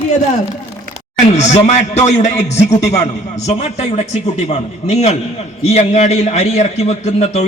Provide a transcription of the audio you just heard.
സൊമാറ്റോയുടെ എക്സിക്യൂട്ടീവാണ്, സൊമാറ്റോയുടെ എക്സിക്യൂട്ടീവാണ്. നിങ്ങൾ ഈ അങ്ങാടിയിൽ അരി ഇറക്കി വെക്കുന്ന.